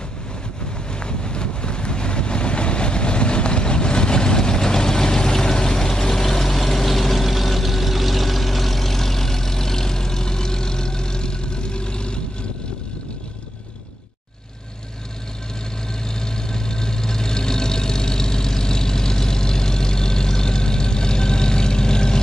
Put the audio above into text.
(no speech)